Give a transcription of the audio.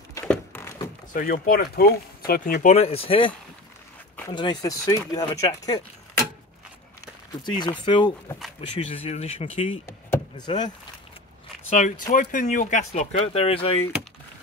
So your bonnet pull, to open your bonnet, is here. Underneath this seat you have a jack kit. The diesel fill, which uses the ignition key, is there. So to open your gas locker, there is a